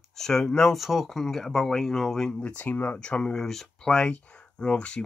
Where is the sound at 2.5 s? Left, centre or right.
Left.